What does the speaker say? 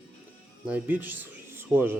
Найбільш схожа.